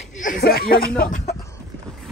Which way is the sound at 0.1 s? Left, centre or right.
Left.